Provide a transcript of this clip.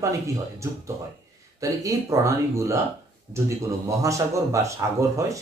পানি কি হয়? যুক্ত হয়। তাহলে এই প্রণালীগুলা যদি কোনো মহাসাগর বা সাগর হয়,